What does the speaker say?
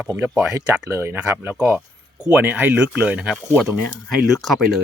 ผมจะปล่อยให้จัดเลยนะครับ แล้วก็ขั้วเนี้ยให้ลึกเลยนะครับขั้วตรงนี้ให้ลึกเข้าไปเลย